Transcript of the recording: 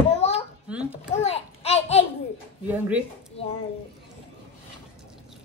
I'm angry. You angry? Yeah.